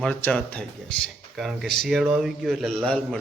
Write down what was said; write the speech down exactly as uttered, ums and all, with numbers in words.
મરચાં થઈ ગયા છે, કારણ કે શિયાળો આવી ગયો એટલે લાલ મરચાં.